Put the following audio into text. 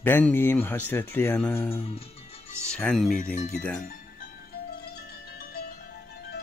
Ben miyim hasretle yanan, sen miydin giden?